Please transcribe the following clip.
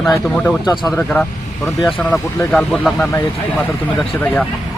आहे तो मोठ्या उत्साहात साजरा करा, परंतु या सणाला कुठलंही गालबोट लागणार नाही याची मात्र तुम्ही दक्षता घ्या.